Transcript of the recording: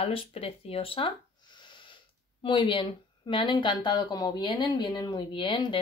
Es preciosa. Muy bien, me han encantado cómo vienen, vienen muy bien.